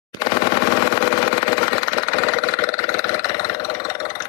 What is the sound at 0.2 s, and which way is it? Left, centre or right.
Sewing machine, left.